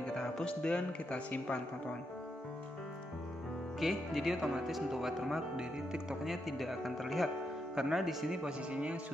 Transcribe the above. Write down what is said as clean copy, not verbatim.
Kita hapus dan kita simpan teman-teman. Oke, jadi otomatis untuk watermark dari TikToknya tidak akan terlihat karena di sini posisinya